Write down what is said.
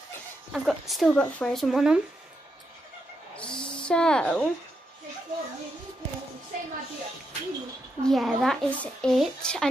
I've still got Frozen one on. So yeah, that is it.